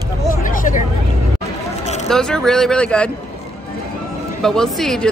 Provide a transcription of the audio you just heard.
Too much sugar. Those are really, really good. But we'll see. Do